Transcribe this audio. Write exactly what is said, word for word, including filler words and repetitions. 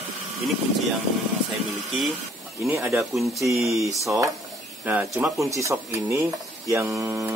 Ini kunci yang saya miliki. Ini ada kunci sok. Nah, cuma kunci sok ini yang